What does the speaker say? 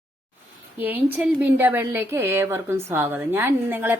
Angel Binda വേൾഡിലേക്ക് ഏവർക്കും സ്വാഗതം. ഞാൻ നിങ്ങളെ